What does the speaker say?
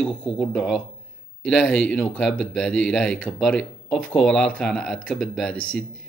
Kugu dhaco, Ilaahay inuu kaa badbaadiyo Ilaahay ka bari, qofka walaalkaana aad ka badbaadisid.